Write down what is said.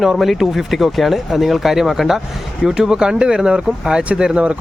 Normally 250-ക്കൊക്കെയാണ്. അത് നിങ്ങൾ കാര്യമാക്കണ്ട. YouTube കണ്ടുവരുന്നവർക്കും അയച്ചു തരുന്നവർക്കും.